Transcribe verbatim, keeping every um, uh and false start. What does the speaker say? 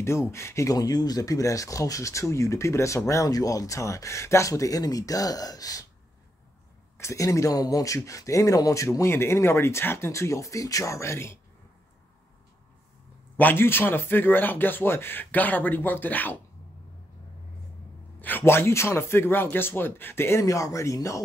Do? He gonna use the people that's closest to you, the people that surround you all the time. That's what the enemy does. 'Cause the enemy don't want you, the enemy don't want you to win. The enemy already tapped into your future already. While you trying to figure it out, guess what? God already worked it out. While you trying to figure out, guess what? The enemy already knows.